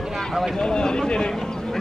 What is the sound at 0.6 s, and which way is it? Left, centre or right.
Speech, left.